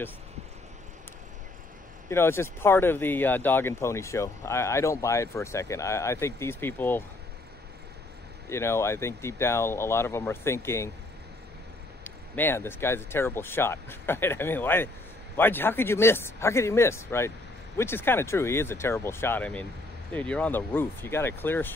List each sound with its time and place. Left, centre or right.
2.0 s speech: centre
8.5 s speech: centre
12.0 s speech: centre